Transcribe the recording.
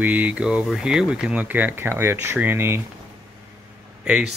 We go over here, we can look at Cattleya trianae A.